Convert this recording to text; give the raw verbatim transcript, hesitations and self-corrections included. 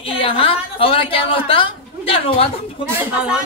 Y ajá, ahora que ya no está, ya no va tampoco.